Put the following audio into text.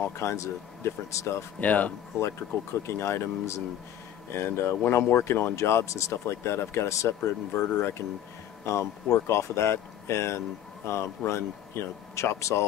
All kinds of different stuff. Yeah. Electrical cooking items, and when I'm working on jobs and stuff like that, I've got a separate inverter I can work off of that and run, you know, chop saw.